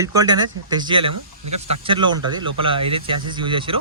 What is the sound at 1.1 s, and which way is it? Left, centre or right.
Speech, right.